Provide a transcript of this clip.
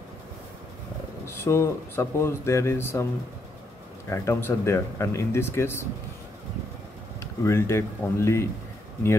So suppose there is some atoms are there, and in this case we will take only near.